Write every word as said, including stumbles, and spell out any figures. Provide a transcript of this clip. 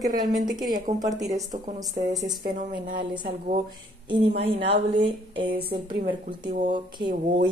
Que realmente quería compartir esto con ustedes, es fenomenal, es algo inimaginable, es el primer cultivo que voy.